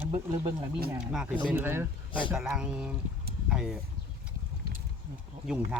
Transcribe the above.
เบิ่งเบิ่งแล้วมีหยัง น่าสิเป็นใต้ตาราง ไอ้ ยุ่งช